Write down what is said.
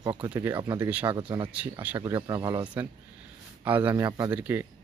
পক্ষ থেকে আপনাদেরকে স্বাগত জানাচ্ছি। আশা করি আপনারা ভালো আছেন। আজ আমি আপনাদেরকে